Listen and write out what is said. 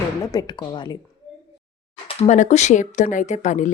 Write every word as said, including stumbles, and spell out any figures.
పెట్టుకోవాలి. మనకు షేప్తోనైతే పని.